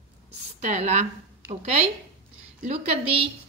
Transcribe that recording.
Stella, okay? Look at the